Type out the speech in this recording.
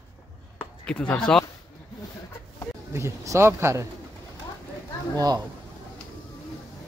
कितना सारा सब देखिए सब खा रहे हैं। वाह।